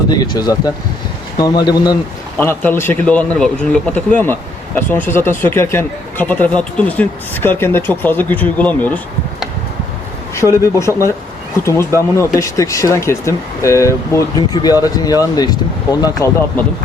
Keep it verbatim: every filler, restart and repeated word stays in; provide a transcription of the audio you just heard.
Diye geçiyor zaten. Normalde bunların anahtarlı şekilde olanları var. Ucuna lokma takılıyor ama ya sonuçta zaten sökerken kafa tarafından tuttuğumuz için sıkarken de çok fazla güç uygulamıyoruz. Şöyle bir boşaltma kutumuz. Ben bunu beş litre şişeden kestim. Ee, bu dünkü bir aracın yağını değiştim. Ondan kaldı, atmadım.